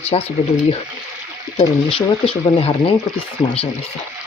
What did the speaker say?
Часу буду їх перемішувати, щоб вони гарненько підсмажилися.